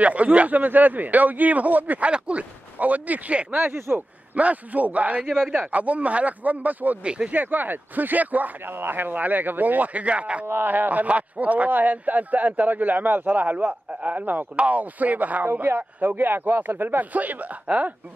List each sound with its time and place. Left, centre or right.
0.0 s speech: right
0.6 s speech: right
2.0 s speech: right
3.6 s speech: right
4.4 s speech: right
5.2 s speech: centre
5.6 s speech: right
8.7 s speech: right
9.1 s speech: right
10.4 s speech: right
10.7 s speech: right
17.1 s speech: right